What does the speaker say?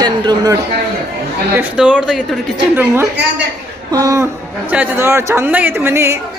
Kitchen room ನೋಡಿ, ಎಷ್ಟು ದೊಡ್ಡದಾಗೈತಿ ನೋಡಿ ಕಿಚನ್ ರೂಮ್. ಹ್ಞೂ, ಚಾಚಿ ದೊಡ್ಡ ಚಂದಾಗೈತಿ ಮನಿ.